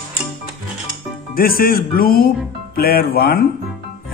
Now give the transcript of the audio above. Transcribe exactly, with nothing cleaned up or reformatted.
This is blue player one.